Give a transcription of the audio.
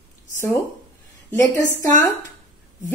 So, let us start.